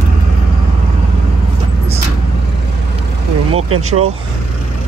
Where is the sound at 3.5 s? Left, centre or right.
Right.